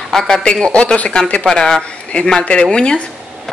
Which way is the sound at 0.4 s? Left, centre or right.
Left.